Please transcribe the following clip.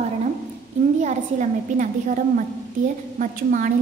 காரணம், இந்திய அரசியலமைப்பின் அதிகாரம் மத்திய மற்றும் மாநில.